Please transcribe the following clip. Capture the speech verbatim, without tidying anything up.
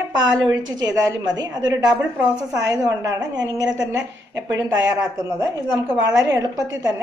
പാലൊഴിച്ച് ചെയ്താലും മതി. അതൊരു ഡബിൾ പ്രോസസ്സ് ആയതുകൊണ്ടാണ് ഞാൻ ഇങ്ങനെ തന്നെ എപ്പോഴും തയ്യാറാക്കുന്നത്. ഇത് നമുക്ക് വളരെ എളുപ്പത്തിൽ തന്നെ.